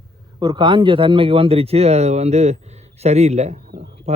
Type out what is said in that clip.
ஒரு காஞ்ச தன்மைக்கு வந்துருச்சு. அது வந்து சரியில்லை.